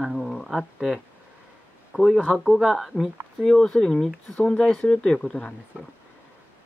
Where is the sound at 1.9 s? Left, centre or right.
Centre.